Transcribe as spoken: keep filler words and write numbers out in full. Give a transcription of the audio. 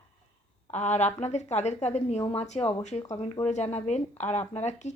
আর আপনাদের কাদের কাদের নিয়ম আছে অবশ্যই কমেন্ট করে জানাবেন। আর আপনারা কী